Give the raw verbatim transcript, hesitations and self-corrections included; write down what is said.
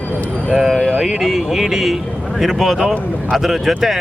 I D E D ಇರ್ಬೋದು, ಅದರ ಜೊತೆ.